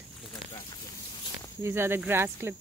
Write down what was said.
These are the grass clippings.